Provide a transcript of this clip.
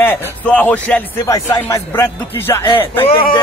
Sou a Rochelle, cê vai sair mais branco do que já é, tá entendendo?